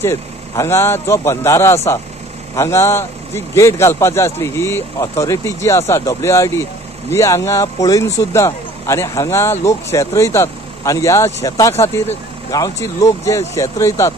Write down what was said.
हांगा जो बंदारा आसा, हांगा जी गेट घालपाक जाय आसली, ही ऑथॉरिटी जी आसा WRD ही हांगा पळयन सुद्दां आनी हांगा लोक शेत रोयतात आनी ह्या शेता खातीर गांवची लोक जे शेत रोयतात.